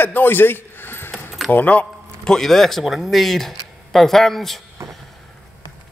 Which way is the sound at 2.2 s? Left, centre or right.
Centre.